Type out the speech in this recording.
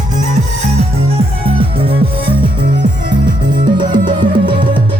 (no speech)